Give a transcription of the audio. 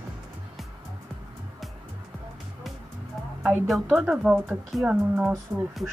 Aí deu toda a volta aqui, ó, no nosso fio.